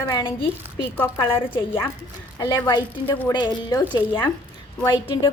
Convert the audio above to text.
വേണമെങ്കിൽ peacock colour ചെയ്യാം, അല്ലെ വൈറ്റിന്റെ കൂടെ യെല്ലോ ചെയ്യാം, വൈറ്റിന്റെ.